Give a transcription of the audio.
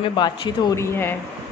में बातचीत हो रही है।